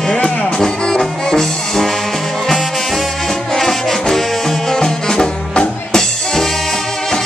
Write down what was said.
Yeah.